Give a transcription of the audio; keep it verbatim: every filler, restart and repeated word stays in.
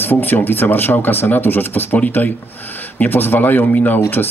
Z funkcją wicemarszałka Senatu Rzeczpospolitej nie pozwalają mi na uczestnictwo.